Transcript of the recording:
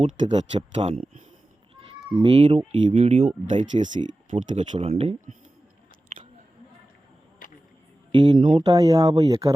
పూర్తిగా చెప్తాను. మీరు ఈ వీడియో దయచేసి పూర్తిగా చూడండి. ఈ 150 ఎకరాల.